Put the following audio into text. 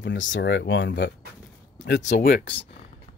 It's the right one, but it's a Wix.